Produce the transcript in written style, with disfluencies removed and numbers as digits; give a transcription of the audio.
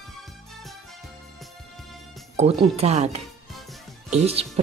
Guten Tag. Ich